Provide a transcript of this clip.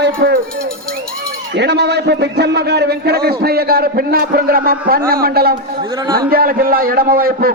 ఎడమవైపు పిచ్చమ్మ గారి వెంకటకృష్ణయ్య గారు, పిన్నాపురం గ్రామం, పాణ్యం మండలం, నంద్యాల జిల్లా ఎడమవైపు.